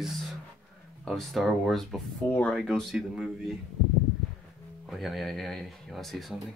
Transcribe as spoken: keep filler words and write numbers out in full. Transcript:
Of Star Wars before I go see the movie. Oh yeah, yeah, yeah, yeah. You wanna see something?